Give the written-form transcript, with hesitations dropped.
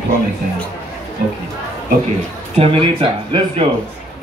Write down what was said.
Promise, eh? Okay. Okay. Terminator, let's go.